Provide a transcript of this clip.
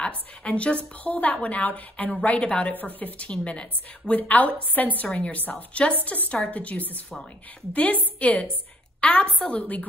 And just pull that one out and write about it for 15 minutes without censoring yourself, just to start the juices flowing. This is absolutely